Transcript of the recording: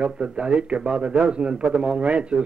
Built I think about a dozen and put them on ranches.